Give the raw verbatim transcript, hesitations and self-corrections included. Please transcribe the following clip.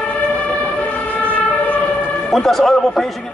Und das Europäische